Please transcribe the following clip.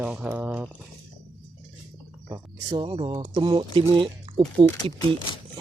น้องครับ ดอกสองดอก ตะมุติมิ อุปุอิปิ